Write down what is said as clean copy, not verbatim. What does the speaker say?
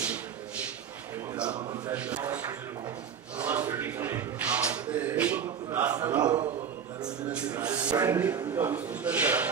రాష్ట్రంలో జరుగుతున్న.